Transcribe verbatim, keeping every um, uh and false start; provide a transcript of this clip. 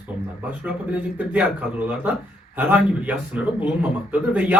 Başvuru yapabilecektir. Diğer kadrolarda herhangi bir yaş sınırı bulunmamaktadır ve